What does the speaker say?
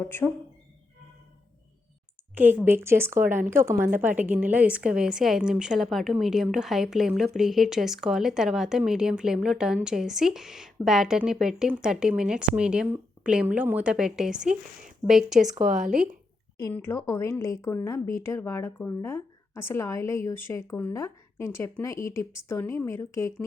Cake bake చేసుకోవడానికి ఒక మందపాటి గిన్నెలో ఇసుక వేసి 5 నిమిషాల పాటు medium to high ఫ్లేమ్లో ప్రీహీట్ చేసుకోవాలి. తర్వాత మీడియం ఫ్లేమ్లో టర్న్ చేసి బ్యాటర్ని పెట్టి 30 మినిట్స్ మీడియం ఫ్లేమ్లో మూత పెట్టేసి బేక్ చేసుకోవాలి. ఇంట్లో ఓవెన్ లేకున్నా, బీటర్ వాడకుండా, అసలు ఆయిలే యూజ్ చేయకుండా నేను చెప్పిన ఈ టిప్స్తోని మీరు కేక్ని.